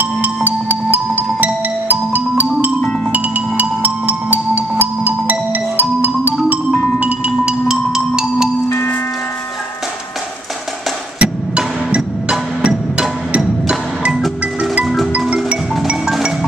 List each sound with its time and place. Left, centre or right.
0.0 s music: right
7.2 s music: centre
11.1 s wood block: right